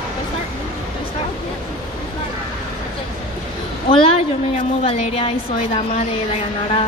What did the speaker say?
Hola, yo me llamo Valeria y soy dama de Dayanara.